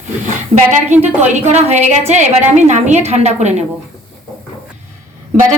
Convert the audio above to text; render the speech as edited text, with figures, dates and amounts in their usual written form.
Batter কিন্তু তৈরি করা হয়ে গেছে। এবারে আমি নামিয়ে ঠান্ডা করে নেব। ব্যাটার।